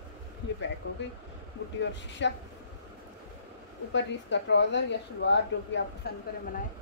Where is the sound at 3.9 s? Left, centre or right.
Left.